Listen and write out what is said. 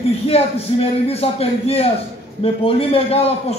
Επιτυχία της σημερινής απεργίας με πολύ μεγάλα